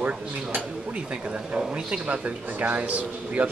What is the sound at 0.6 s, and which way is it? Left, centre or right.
A man's voice, right.